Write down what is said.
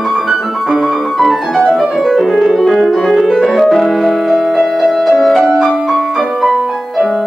(no speech)